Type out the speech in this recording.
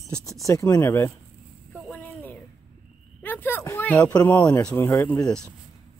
Just stick them in there, babe. Put one in there. No, put one. No, put them all in there so we can hurry up and do this.